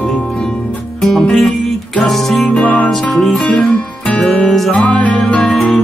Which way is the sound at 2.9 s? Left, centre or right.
Centre.